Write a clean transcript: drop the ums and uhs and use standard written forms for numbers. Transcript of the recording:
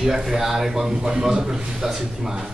A creare qualcosa per tutta la settimana.